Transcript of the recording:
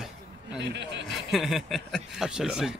And Absolutely.